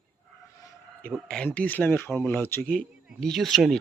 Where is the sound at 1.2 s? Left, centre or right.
Centre.